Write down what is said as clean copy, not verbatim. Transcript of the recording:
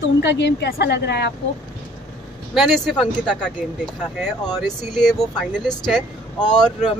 तो उनका गेम कैसा लग रहा है आपको? मैंने सिर्फ अंकिता का गेम देखा है और इसीलिए वो फाइनलिस्ट है और।